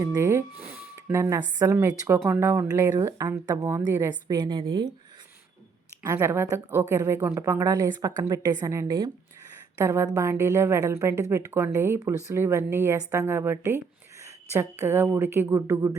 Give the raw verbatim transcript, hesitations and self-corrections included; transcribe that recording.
నన్ను అస్సలు మెచ్చుకోకుండా ఉండలేరు, అంత బాగుంది ఈ రెసిపీ అనేది. ఆ తర్వాత ఒక ఇరవై గుంట పొంగడాలు వేసి పక్కన పెట్టేశానండి. తర్వాత బాండీలో వెడల్పెంటిది పెట్టుకోండి. ఈ పులుసులు ఇవన్నీ వేస్తాం కాబట్టి చక్కగా ఉడికి గుడ్డు గుడ్డు.